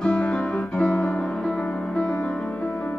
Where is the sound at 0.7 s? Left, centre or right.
Centre.